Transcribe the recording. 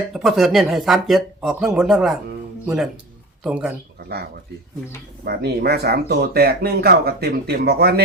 พ่อเสริฐเน้นให้37ออกทั้งบนทั้งล่างมื้อนั้นตรงกัน ก็ล่าว่าติ อืม บาดนี้มาสามตัวแตก19ก็เต็มเต็มบอกว่า